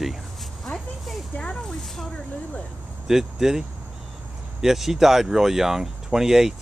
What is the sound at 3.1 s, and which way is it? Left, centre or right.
Speech, centre.